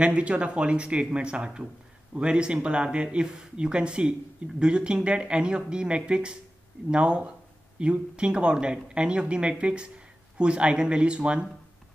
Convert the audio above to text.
Then which of the following statements are true? Very simple are there. If you can see, do you think that any of the matrix, now you think about that, any of the matrix whose eigenvalue is 1?